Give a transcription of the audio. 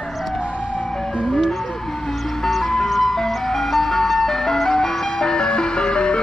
(no speech)